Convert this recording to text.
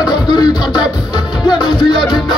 Come to the top top. When you see a thing.